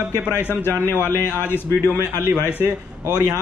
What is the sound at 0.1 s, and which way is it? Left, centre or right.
A man's voice, left.